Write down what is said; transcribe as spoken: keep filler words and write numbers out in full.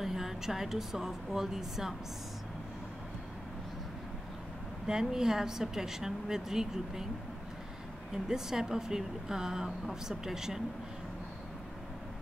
Here, try to solve all these sums. Then we have subtraction with regrouping. In this type of, re, uh, of subtraction,